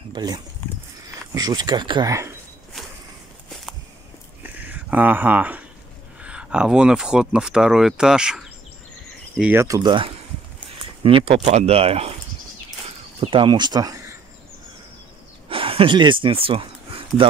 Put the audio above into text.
Блин, жуть какая. Ага. А вон и вход на второй этаж. И я туда не попадаю, потому что лестницу до